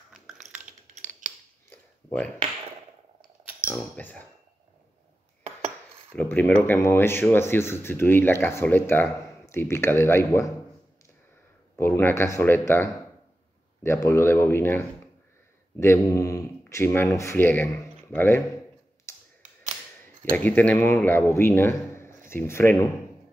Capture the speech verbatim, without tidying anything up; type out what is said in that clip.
Bueno, vamos a empezar. Lo primero que hemos hecho ha sido sustituir la cazoleta típica de Daiwa por una cazoleta de apoyo de bobina de un Shimano Fliegen, ¿vale? Y aquí tenemos la bobina sin freno.